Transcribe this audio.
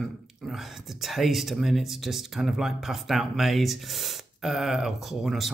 The taste, I mean, it's just kind of like puffed out maize or corn or something.